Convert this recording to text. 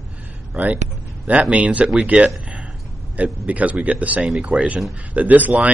Right? That means that we get, because we get the same equation, that this line